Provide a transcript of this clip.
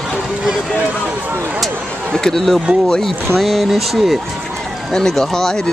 Look at the little boy, he playing and shit. That nigga hard-headed.